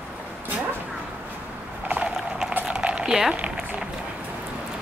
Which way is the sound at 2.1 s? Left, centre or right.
Centre.